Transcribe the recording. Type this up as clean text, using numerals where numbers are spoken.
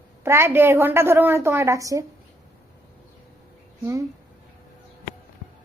প্রায় 1.5 ঘন্টা ধরে মনে হয় তোমায় ডাকছে। হুম।